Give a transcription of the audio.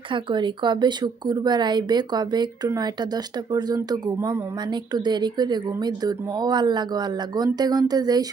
করি কবে শুক্রবার আইবে, কবে একটু 9টা 10টা পর্যন্ত ঘুমামো, মানে একটু দেরি করে ঘুমিয়ে দুধমো। ও আল্লাহ গো আল্লাহ, গনতে গনতে যেই।